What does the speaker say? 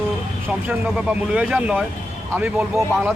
শমশেরনগর বা মৌলভীবাজার নয়, আমি বলবো বাংলাদেশ।